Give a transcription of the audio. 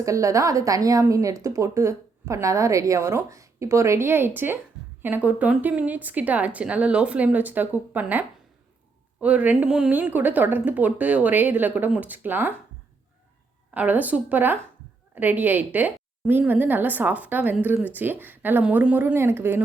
கல்லில் தான் அதை தனியாக மீன் எடுத்து போட்டு பண்ணால் தான் ரெடியாக வரும். இப்போது ரெடி ஆயிடுச்சு. எனக்கு ஒரு 20 மினிட்ஸ் கிட்ட ஆச்சு. நல்லா லோ ஃப்ளேமில் வச்சு தான் குக் பண்ணேன். ஒரு 2-3 மீன் கூட தொடர்ந்து போட்டு ஒரே இதில் கூட முடிச்சுக்கலாம். அவ்வளோதான், சூப்பராக ரெடி ஆகிட்டு. மீன் வந்து நல்லா சாஃப்டாக வெந்திருந்துச்சு. நல்லா மொறு மொறுன்னு எனக்கு வேணும்.